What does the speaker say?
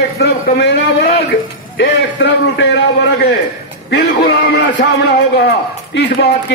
एक तरफ कमेरा वर्ग, एक तरफ लुटेरा वर्ग है, बिल्कुल आमना सामना होगा। इस बात की।